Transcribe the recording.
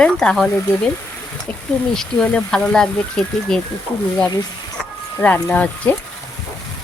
তাহলে দেবেন। একটু মিষ্টি হলে ভালো লাগবে খেতে, যেহেতু একটু নিরামিষ রান্না হচ্ছে।